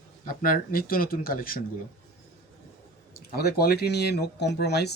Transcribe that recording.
আপনার নিত্য নতুন কালেকশনগুলো। আমাদের কোয়ালিটি নিয়ে নো কম্প্রোমাইজ।